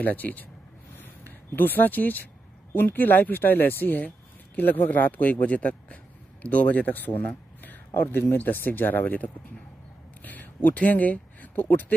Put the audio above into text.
पहला चीज़। दूसरा चीज़, उनकी लाइफ स्टाइल ऐसी है कि लगभग रात को 1 बजे तक, 2 बजे तक सोना और दिन में 10 से 11 बजे तक उठना। उठेंगे तो उठते।